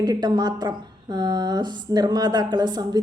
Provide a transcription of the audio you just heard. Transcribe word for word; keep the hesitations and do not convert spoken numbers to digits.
വേണ്ടിയിട്ട് മാത്രം നിർമ്മാതാക്കൾ, സംവി.